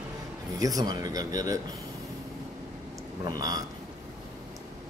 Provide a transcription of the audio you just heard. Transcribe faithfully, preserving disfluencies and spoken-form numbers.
I can get somebody to go get it, but I'm not.